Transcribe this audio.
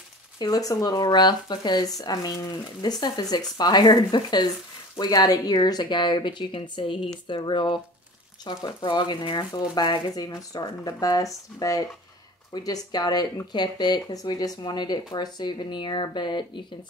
He looks a little rough because, I mean, this stuff is expired because we got it years ago, but you can see he's the real chocolate frog in there. The little bag is even starting to bust, but we just got it and kept it because we just wanted it for a souvenir. But you can